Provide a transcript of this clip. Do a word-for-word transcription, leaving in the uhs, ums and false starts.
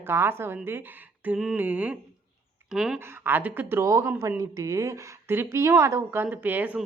காசை வந்து தின்று அதுக்கு துரோகம் பண்ணிட்டு திருப்பியும் அதை உட்காந்து பேசும்.